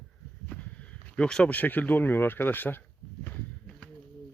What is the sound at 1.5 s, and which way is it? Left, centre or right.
Speech, left.